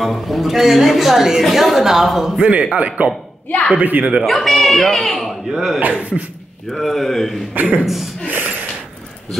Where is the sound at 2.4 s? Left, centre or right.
Right.